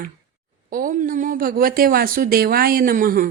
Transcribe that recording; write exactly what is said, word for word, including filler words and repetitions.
ओम नमो भगवते वासुदेवाय नमः.